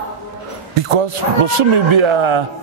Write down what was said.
Because bosome biara.